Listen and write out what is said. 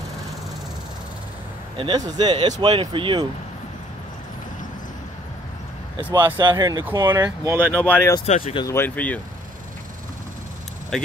And this is it. It's waiting for you. That's why I sat here in the corner. Won't let nobody else touch it because it's waiting for you.